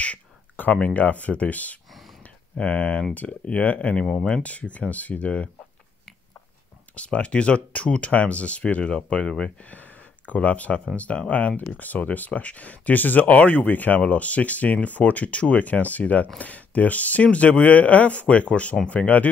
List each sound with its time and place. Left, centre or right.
0.0 s speech: left
4.0 s speech: centre
4.3 s speech: left
7.0 s speech: left
9.6 s speech: left